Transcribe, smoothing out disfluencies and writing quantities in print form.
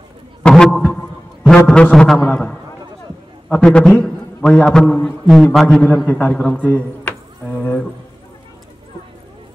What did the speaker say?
बहुत ढेर ढेर शुभकामना बा। अते कथी मै आपन यी माघी मिलन के कार्यक्रम के।